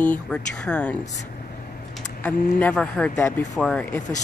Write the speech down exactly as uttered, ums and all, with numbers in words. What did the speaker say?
Returns. I've never heard that before. If a